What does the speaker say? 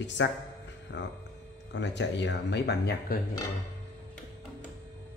Sắc. Đó. Con này chạy mấy bản nhạc cơ.